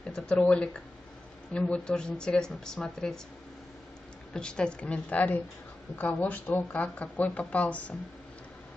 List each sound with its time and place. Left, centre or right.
0.0 s speech: centre
4.3 s speech: centre